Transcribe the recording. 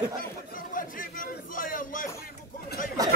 الثروة جايبه من زايا، الله يخلي لكم الخير.